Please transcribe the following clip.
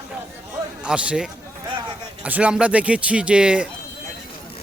আসে। আসলে আমরা দেখেছি যে।